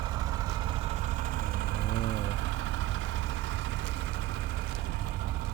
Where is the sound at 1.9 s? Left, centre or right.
Right.